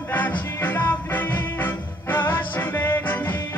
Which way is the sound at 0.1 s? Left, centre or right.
Left.